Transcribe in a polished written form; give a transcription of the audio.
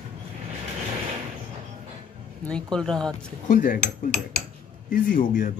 नहीं खुल रहा हाथ से। खुल जाएगा, खुल जाएगा, इजी हो गया।